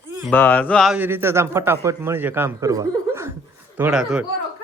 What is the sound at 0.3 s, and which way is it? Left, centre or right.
A man's voice, centre.